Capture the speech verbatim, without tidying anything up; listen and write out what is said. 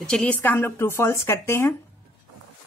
तो चलिए इसका हम लोग ट्रू फॉल्स करते हैं।